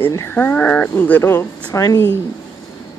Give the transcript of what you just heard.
In her little tiny.